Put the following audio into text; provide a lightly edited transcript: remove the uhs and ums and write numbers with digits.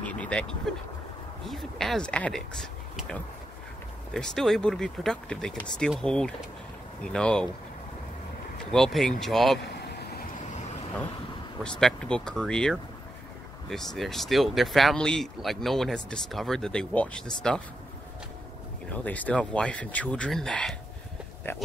Community that even as addicts, you know, they're still able to be productive. They can still hold, you know, a well-paying job, you know, respectable career. They're still, their family, like, no one has discovered that they watch the stuff. You know, they still have wife and children that